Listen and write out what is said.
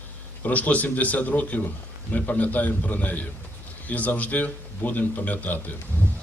Пройшло 70 років, ми пам'ятаємо про неї і завжди будемо пам'ятати.